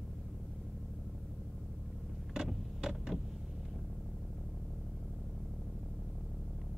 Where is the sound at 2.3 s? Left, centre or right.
Centre.